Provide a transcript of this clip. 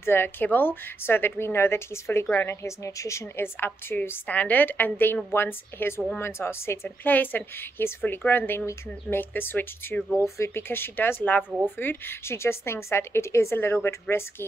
the kibble so that we know that he's fully grown and his nutrition is up to standard. And then once his hormones are set in place and he's fully grown, then we can make the switch to raw food, because she does love raw food. She just thinks that it is a little bit risky.